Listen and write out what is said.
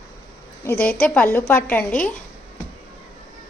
ఇదైతే పళ్ళు పార్ట్ అండి.